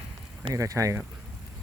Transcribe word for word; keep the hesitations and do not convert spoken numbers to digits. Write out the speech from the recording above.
อันนี้ก็ใช่ครับ